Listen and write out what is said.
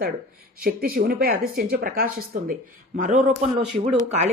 శక్తి శివునిపై అధిష్ఠించి ప్రకాశిస్తుంది. మరో రూపంలో శివుడు కాళీ.